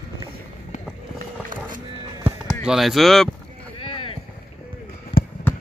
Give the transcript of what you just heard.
ザナイス。